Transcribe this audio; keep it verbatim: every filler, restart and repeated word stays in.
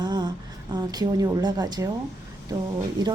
어, 기온이 올라가죠. 또 이런.